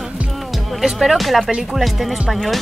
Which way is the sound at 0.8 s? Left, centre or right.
Centre.